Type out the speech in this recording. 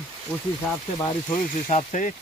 उस हिसाब से बारिश हुई, उस हिसाब से।